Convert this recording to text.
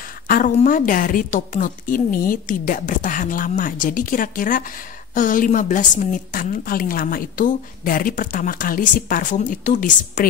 Aroma dari top note ini tidak bertahan lama, jadi kira-kira 15 menitan paling lama itu dari pertama kali si parfum itu di spray.